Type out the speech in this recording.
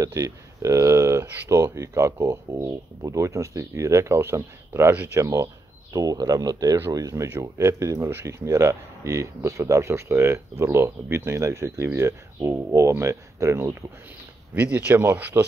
Što i kako u budućnosti i rekao sam, tražit ćemo tu ravnotežu između epidemioloških mjera i gospodarstva, što je vrlo bitno i najosjetljivije u ovome trenutku. Vidjet ćemo što